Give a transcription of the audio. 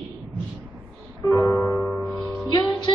You're